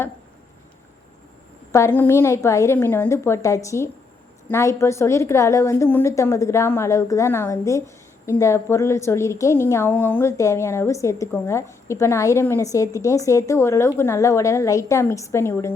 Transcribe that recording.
பாருங்கள், மீனை இப்போ ஐர மீனை வந்து போட்டாச்சு. நான் இப்போ சொல்லியிருக்கிற அளவு வந்து 350 கிராம் அளவுக்கு தான் நான் வந்து இந்த பொருள் சொல்லியிருக்கேன். நீங்கள் அவங்கவுங்களுக்கு தேவையான அளவு சேர்த்துக்கோங்க. இப்போ நான் ஐர மீனை சேர்த்துட்டேன். சேர்த்து ஓரளவுக்கு நல்லா உடனே லைட்டாக மிக்ஸ் பண்ணி விடுங்க.